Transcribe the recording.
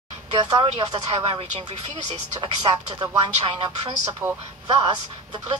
The authority of the Taiwan region refuses to accept the One China principle. Thus, the political